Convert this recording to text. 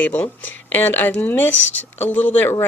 And I've missed a little bit right.